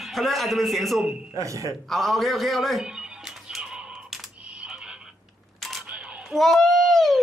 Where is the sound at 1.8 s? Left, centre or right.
Centre.